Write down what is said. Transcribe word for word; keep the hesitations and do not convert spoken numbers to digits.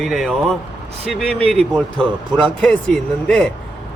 보이네요. 십이 밀리미터 볼트 브라켓이 있는데.